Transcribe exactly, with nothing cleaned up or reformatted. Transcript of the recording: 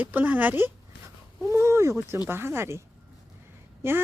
예쁜 항아리? 어머, 요것 좀 봐, 항아리. 야.